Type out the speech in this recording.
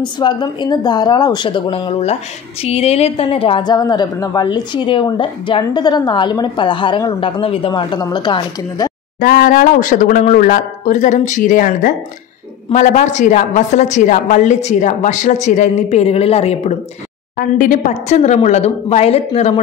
സ്വാഗതം. ഇന്ന് ധാരാളം ഔഷധ ഗുണങ്ങളുള്ള ചീരയിലെ തന്നെ രാജാവെന്നറിയപ്പെടുന്ന വള്ളിച്ചീര കൊണ്ട് രണ്ട് തരം നാലുമണി പലഹാരങ്ങൾ ഉണ്ടാക്കുന്ന വിധമാണ് നമ്മൾ കാണിക്കുന്നത്. ധാരാളം ഔഷധ ഗുണങ്ങളുള്ള ഒരു തരം ചീരയാണിത്. മലബാർ ചീര, വസലച്ചീര, വള്ളിച്ചീര, വഷളച്ചീര എന്നീ പേരുകളിൽ അറിയപ്പെടും. തണ്ടിന് പച്ച നിറമുള്ളതും വയലറ്റ് നിറമുള്ള